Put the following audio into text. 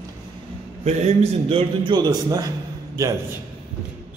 Ve evimizin dördüncü odasına geldik.